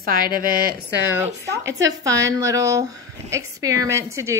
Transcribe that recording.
Side of it. So it's a fun little experiment to do.